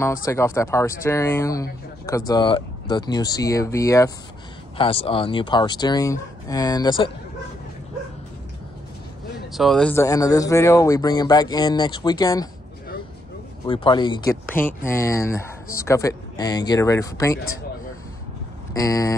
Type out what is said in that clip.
Let's take off that power steering because the new CVF has a new power steering, and that's it. So this is the end of this video. We bring it back in next weekend. We probably get paint and scuff it and get it ready for paint. And